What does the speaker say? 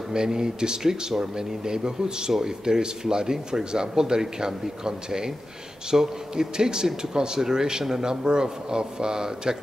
Many districts or many neighborhoods, so if there is flooding, for example, that it can be contained. So it takes into consideration a number of